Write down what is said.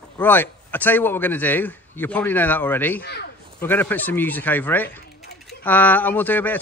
Right, I'll tell you what we're going to do. You probably know that already. We're going to put some music over it, and we'll do a bit of